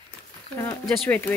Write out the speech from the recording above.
Just wait, wait.